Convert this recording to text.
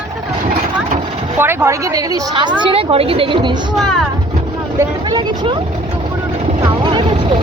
পরে ঘরে গিয়ে দেখে নিস, শ্বাস ছেড়ে ঘরে গিয়ে দেখে নিস। দেখতে পেলে কিছু?